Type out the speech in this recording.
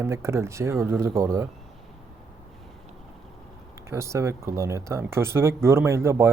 Hem de kraliçeyi öldürdük orada. Köstebek kullanıyor. Tamam. Köstebek görmeyeli de bayağı.